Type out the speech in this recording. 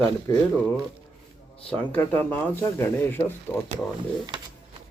దాని పేరు సంకటనాశ గణేష స్తోత్రం అండి.